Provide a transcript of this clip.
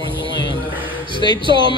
When you land. Stay tall.